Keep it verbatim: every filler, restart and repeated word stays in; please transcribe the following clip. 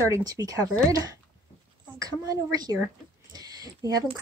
Starting to be covered. Oh, come on over here. We haven't